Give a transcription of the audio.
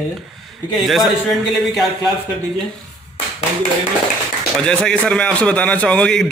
ठीक है, एक बार स्टूडेंट के लिए भी क्या क्लास कर दीजिए। Thank you very much. और जैसा कि सर मैं आपसे बताना चाहूँगा कि।